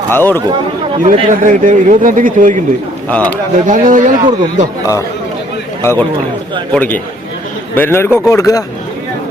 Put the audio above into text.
അത് കൊടുക്കും. 22 കിട്ടിയ 22-ക്ക് ചോദിക്കുന്നുണ്ട്. ഞാൻ ഇയാൾക്ക് കൊടുക്കും. ഇതാ. ആ, അത് കൊടുക്കും, കൊടുക്കേ. വരുന്നവർക്കൊക്കെ കൊടുക്കുക.